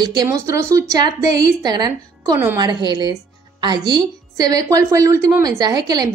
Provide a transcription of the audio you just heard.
El que mostró su chat de Instagram con Omar Geles. Allí se ve cuál fue el último mensaje que le envió.